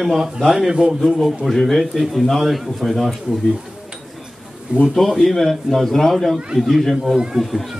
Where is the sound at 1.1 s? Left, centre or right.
Centre.